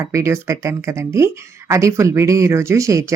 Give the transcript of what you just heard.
Videos పెట్టాను కదండి, అది ఫుల్ వీడియో ఈరోజు షేర్.